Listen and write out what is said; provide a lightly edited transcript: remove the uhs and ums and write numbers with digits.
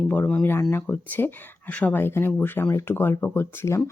বড় মামি রান্না করছে, আর সবাই এখানে বসে আমরা একটু গল্প করছিলাম।